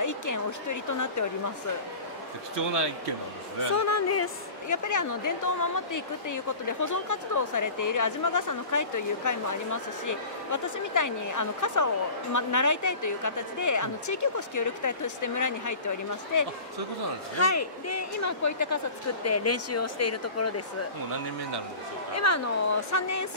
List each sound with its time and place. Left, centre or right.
0.0 s a woman's voice: left
2.5 s speech: right
3.7 s a woman's voice: left
22.1 s speech: left